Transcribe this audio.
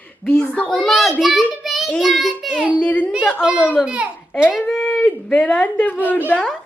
Biz de ona dedik ellerini de alalım. Evet, Beren de burada.